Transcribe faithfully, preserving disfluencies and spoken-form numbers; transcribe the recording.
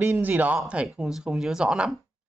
Lin gì đó, thầy không không nhớ rõ lắm.